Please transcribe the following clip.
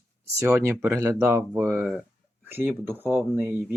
Сьогодні переглядав "Хліб духовний".